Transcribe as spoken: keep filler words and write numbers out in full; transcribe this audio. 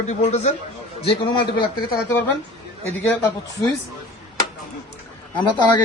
ভোল্টেজের যে কোনো মাল্টিপ্লাগ থেকে চালাতে পারবেন। এদিকে তারপর সুইচ। আমরা তার আগে।